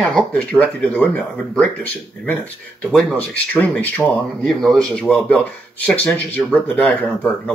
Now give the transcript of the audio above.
Can't hook this directly to the windmill. It would break this in minutes. The windmill is extremely strong, and even though this is well built, 6 inches would rip the diaphragm apart, no.